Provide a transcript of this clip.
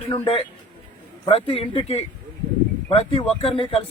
నుండే ప్రతి ఇంటికి ప్రతి ఒక్కరిని కలిసి.